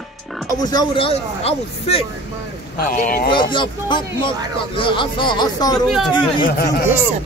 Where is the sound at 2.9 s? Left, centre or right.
Left.